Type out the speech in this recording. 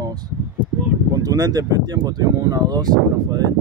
Contundente el primer tiempo, tuvimos 1 o 2 y uno fue adentro.